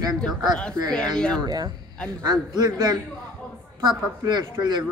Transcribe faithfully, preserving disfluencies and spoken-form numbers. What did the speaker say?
Them to Australia and Europe Yeah. And, and give them proper place to live.